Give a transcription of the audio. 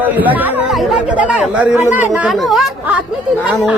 ನಾನು ಇಲಾಖೆದಲ್ಲ. ಎಲ್ಲಾರು ಇರ್ಲಿ ಅಣ್ಣ, ನಾನು ಆತ್ಮೀಯತೆಯಿಂದ. ನಾನು.